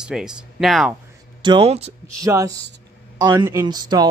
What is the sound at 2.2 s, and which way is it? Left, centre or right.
Speech, centre.